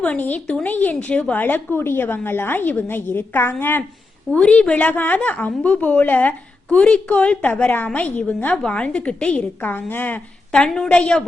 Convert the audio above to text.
துணை என்று வாழக்கூடியவங்களா இவங்க இருக்காங்க. உரி விலகாத அம்பு போல குறிக்கோள் தவறாம இவங்க வாழ்ந்துகிட்டு இருக்காங்க. தன்னுடைய